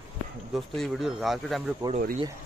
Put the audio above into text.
दोस्तों ये वीडियो रात के टाइम रिकॉर्ड हो रही है।